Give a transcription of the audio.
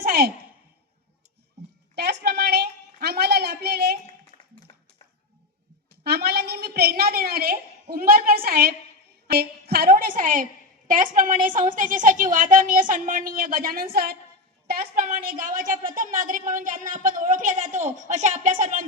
साहेब, त्याचप्रमाणे आम्हाला लाभलेले, आम्हाला नेहमी प्रेरणा देणारे उंबरकर साहेब, खारोडे साहेब, त्याचप्रमाणे संस्थेचे सचिव आदरणीय सन्माननीय गजानन सर, त्याचप्रमाणे गावाच्या प्रथम नागरिक म्हणून ज्यांना आपण ओळखले जातो अशा आपल्या सर्वांचे.